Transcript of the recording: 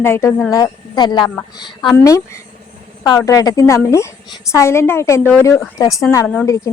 ഉണ്ടായിട്ടൊന്നുള്ള ഇതല്ല അമ്മയും പൗഡർ ഏട്ടത്തിയും തമ്മിൽ സൈലന്റായിട്ട് എന്തോ ഒരു പ്രശ്നം നടന്നുകൊണ്ടിരിക്കുന്നു.